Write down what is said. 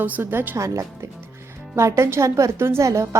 चवसुद्धा छान लागते. वाटण छान परतून झालं.